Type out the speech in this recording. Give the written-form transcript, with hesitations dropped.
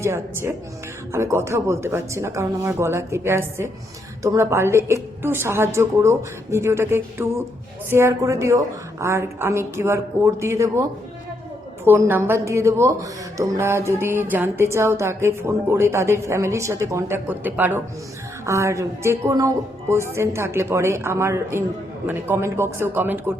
যাচ্ছে, আমি কথা বলতে পারছি না, কারণ আমার গলা কেঁপে আসছে। তোমরা পারলে একটু সাহায্য করো, ভিডিওটাকে একটু শেয়ার করে দিও। আর আমি কিউআর কোড দিয়ে দেবো, ফোন নাম্বার দিয়ে দেবো, তোমরা যদি জানতে চাও তাকে ফোন করে তাদের ফ্যামিলির সাথে কন্ট্যাক্ট করতে পারো। আর যে কোনো কোশ্চেন থাকলে পরে আমার মানে কমেন্ট বক্সেও কমেন্ট করতে।